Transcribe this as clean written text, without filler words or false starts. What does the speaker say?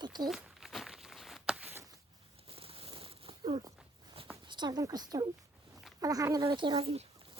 Такий. О, ще один костюм. Але гарний великий розмір.